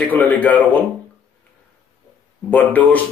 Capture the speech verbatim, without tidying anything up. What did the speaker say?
Particularly Garawol, but those.